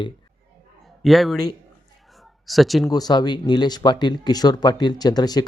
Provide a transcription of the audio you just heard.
यावेळी सचिन गोसावी, निलेश पाटील, किशोर पाटील, चंद्रशेखर.